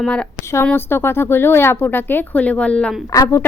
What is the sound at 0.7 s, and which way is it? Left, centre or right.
Speech, left.